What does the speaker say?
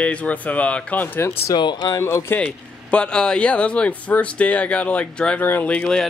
Days worth of content, so I'm okay. But yeah, that was my first day I got to like drive around legally. I